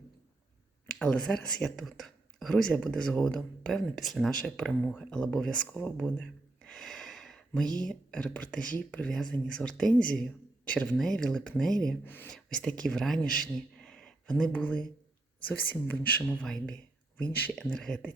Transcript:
Але зараз я тут. Грузія буде згодом, певно, після нашої перемоги, але обов'язково буде. Мої репортажі прив'язані з гортензією, червневі, липневі, ось такі вранішні, вони були зовсім в іншому вайбі, в іншій енергетиці.